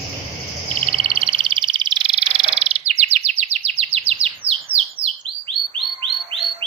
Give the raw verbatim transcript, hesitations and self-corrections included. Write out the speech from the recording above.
(no speech)